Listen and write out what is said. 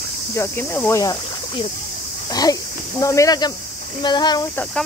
Yo aquí me voy a ir. Ay, no, mira que me dejaron esta cámara.